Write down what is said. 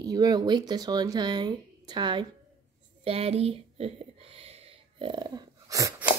You were awake this whole entire time, fatty.